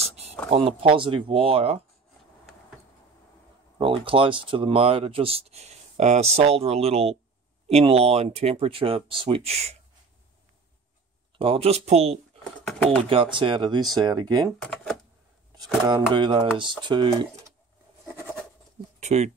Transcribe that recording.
On the positive wire, probably close to the motor, just solder a little inline temperature switch. So I'll just pull the guts out of this out again. Just got to undo those two.